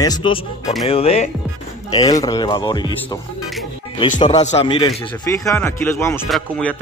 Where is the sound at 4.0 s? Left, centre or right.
Centre.